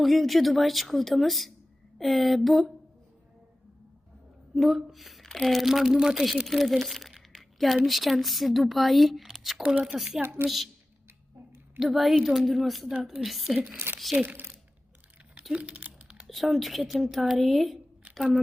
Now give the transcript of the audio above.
Bugünkü Dubai çikolatamız bu. Bu. Magnum'a teşekkür ederiz. Gelmiş kendisi Dubai çikolatası yapmış. Dubai dondurması daha doğrusu. Son tüketim tarihi tamam.